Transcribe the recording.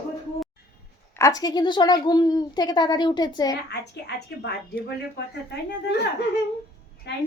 আজকে কিন্তু সোনা ঘুম থেকে তাড়াতাড়ি উঠেছে। আজকে আজকে বার্থডে বলে কথা, তাই না দাদা? তাই।